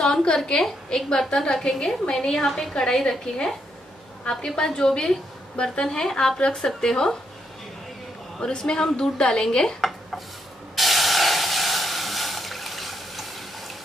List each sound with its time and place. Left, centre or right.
0.0 s a woman's voice: centre
4.6 s a woman's voice: centre
8.4 s speech: left
9.8 s dishes: centre
10.8 s a sound: centre